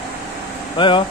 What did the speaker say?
Naja.